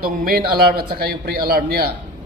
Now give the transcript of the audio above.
Itong main alarm at saka yung pre-alarm niya.